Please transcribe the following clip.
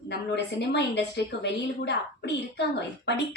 நம்மளோட சினிமா இண்டஸ்ட்ரிக்கு வெளியில கூட அப்படி இருக்காங்க. படிக்க.